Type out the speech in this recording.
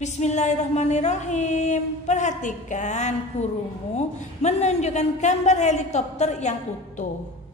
Bismillahirrahmanirrahim. Perhatikan gurumu menunjukkan gambar helikopter yang utuh.